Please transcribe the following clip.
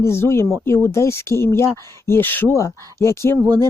Іудейське ім'я Єшуа, яким вони